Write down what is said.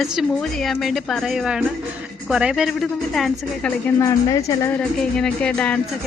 Just move ചെയ്യാൻ വേണ്ടി പറയുവാണ്. കുറേ പേര് ഇവിടെ നിന്ന് ഡാൻസൊക്കെ കളിക്കുന്നുണ്ട്. ചിലവരൊക്കെ ഇങ്ങനെയൊക്കെ ഡാൻസൊക്കെ.